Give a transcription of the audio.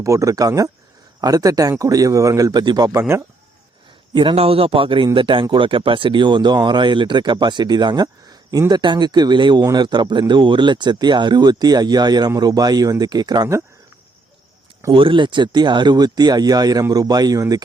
போட்டிருக்காங்க. அடுத்த டேங்க்குடைய விவரங்கள் பற்றி பார்ப்பாங்க. இரண்டாவதாக பார்க்குற இந்த டேங்கோட கெப்பாசிட்டியும் வந்து 6000 லிட்டர் கெப்பாசிட்டி தாங்க. இந்த டேங்குக்கு விலை ஓனர் தரப்புலேருந்து 1,65,000 ரூபாய் வந்து கேட்குறாங்க. 1,65,000 ரூபாய் வந்து.